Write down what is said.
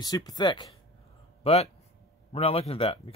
Super thick, but we're not looking at that.